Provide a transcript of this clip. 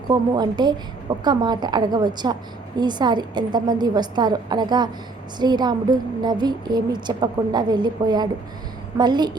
కోము అంటే ఒక్క మాట అడగవచ్చా? ఈసారి ఎంతమంది వస్తారు అనగా శ్రీరాముడు నవ్వి ఏమీ చెప్పకుండా వెళ్ళిపోయాడు. మళ్ళీ.